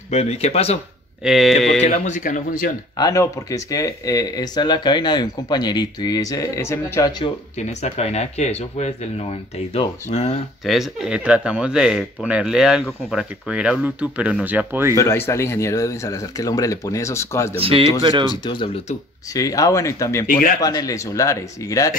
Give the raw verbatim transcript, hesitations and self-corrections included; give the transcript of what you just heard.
Bueno, ¿y qué pasó? Eh, ¿Por qué la música no funciona? Ah, no, porque es que eh, esta es la cabina de un compañerito y ese, ese muchacho tiene esta cabina que eso fue desde el noventa y dos. Ah. Entonces eh, tratamos de ponerle algo como para que cogiera Bluetooth, pero no se ha podido. Pero ahí está el ingeniero Edwin Salazar, que el hombre le pone esas cosas de Bluetooth, Sí, pero- dispositivos de Bluetooth. Sí, ah, bueno, y también pone Y gratis. Paneles solares y gratis.